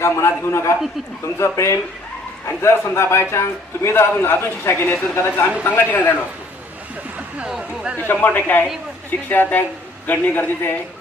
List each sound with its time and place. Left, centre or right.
0.0 s a man's voice: left
7.5 s speech: centre
7.9 s speech: left